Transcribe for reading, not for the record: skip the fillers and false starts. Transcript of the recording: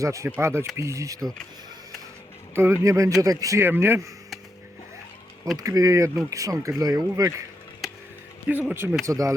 Zacznie padać, piździć, to nie będzie tak przyjemnie. Odkryję jedną kiszonkę dla jałówek i zobaczymy, co dalej.